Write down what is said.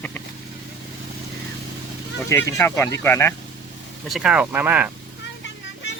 โอเค กินข้าวก่อนดีกว่านะ ไม่ใช่ข้าวมาม่า ข้าวดำน้ำ